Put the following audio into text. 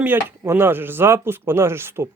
Пам'ять, вона ж запуск, вона ж стоп.